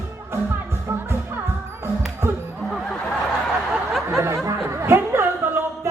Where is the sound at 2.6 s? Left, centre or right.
Centre.